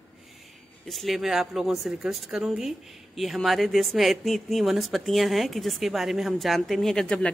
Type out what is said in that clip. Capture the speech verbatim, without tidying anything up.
इसलिए मैं आप लोगों से रिक्वेस्ट करूंगी, ये हमारे देश में इतनी इतनी वनस्पतियां हैं कि जिसके बारे में हम जानते नहीं। अगर जब।